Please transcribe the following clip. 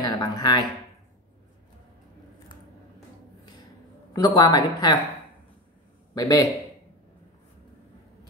Này là bằng 2. Chúng ta qua bài tiếp theo, bài B.